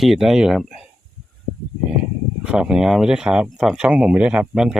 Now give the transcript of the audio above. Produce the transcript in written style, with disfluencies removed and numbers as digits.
ขีดได้อยู่ครับ ฝากผลงานไว้ด้วยครับ ฝากช่องผมไว้ด้วยครับบ้านแพ